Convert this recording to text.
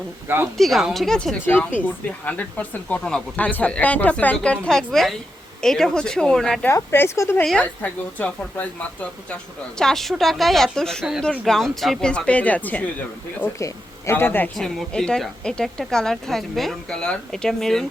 Kurti gown, ঠিক আছে? Three piece। Kurti 100% cotton আপু, ঠিক আছে? প্যান্টটা প্যান্ট কাট থাকবে। এটা হচ্ছে ওড়নাটা। প্রাইস কত ভাইয়া? প্রাইস থাকবে হচ্ছে অফার প্রাইস মাত্র আপু 400 টাকা। 400 টাকায় এত সুন্দর gown three piece পেয়ে যাচ্ছেন। ওকে, এটা দেখেন, এটা একটা কালার থাকবে। Maroon colour. এটা মেরুন।